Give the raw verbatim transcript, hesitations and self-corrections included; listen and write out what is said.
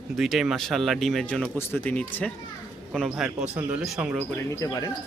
দুইটাই মাশাআল্লাহ ডিমের জন্য প্রস্তুতি নিচ্ছে। কোনো ভাইয়ের পছন্দ হলে সংগ্রহ করে নিতে পারেন।